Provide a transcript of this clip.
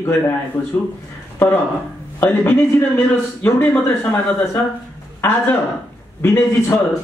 गएर आएको छु। तर अहिले विनयजी र मेरो एउटै मात्रै समानता छ। आज विनयजी छ।